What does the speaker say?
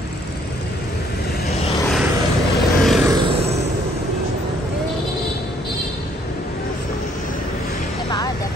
Em bảo là đẹp.